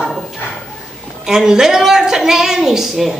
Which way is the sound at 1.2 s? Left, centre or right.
Centre.